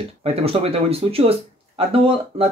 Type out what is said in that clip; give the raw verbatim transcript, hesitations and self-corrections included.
Поэтому, чтобы этого не случилось, одного на